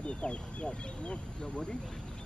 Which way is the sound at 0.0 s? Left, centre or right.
Left.